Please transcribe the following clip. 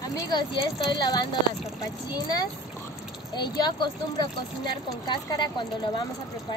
Amigos, ya estoy lavando las papachinas. Yo acostumbro a cocinar con cáscara cuando lo vamos a preparar.